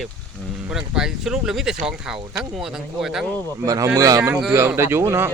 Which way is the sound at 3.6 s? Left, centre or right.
Right.